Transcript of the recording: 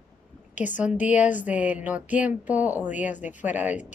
Que son días del no tiempo o días de fuera del